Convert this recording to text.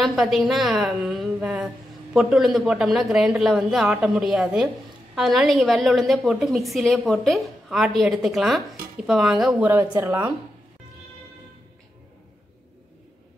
பார்த்திங்கன்னா பொட்டு உளுந்து போட்டோம்னா கிரைண்டரில் வந்து ஆட்ட முடியாது. அதனால் நீங்கள் வெள்ளை உளுந்தே போட்டு மிக்சிலே போட்டு ஆட்டி எடுத்துக்கலாம். இப்போ வாங்க ஊற வச்சிடலாம்.